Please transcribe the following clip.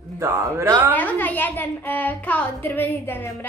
Dobro. I evo ga jedan kao drveni da nam.